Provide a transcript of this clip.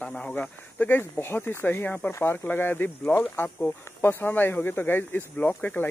आना होगा। तो गाइज बहुत ही सही यहाँ पर पार्क लगा है। यदि ब्लॉग आपको पसंद आई होगी तो गाइज इस ब्लॉग को एक लाइक।